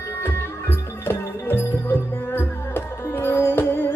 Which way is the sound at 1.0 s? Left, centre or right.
Left.